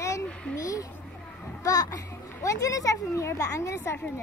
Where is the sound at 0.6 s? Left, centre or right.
Left.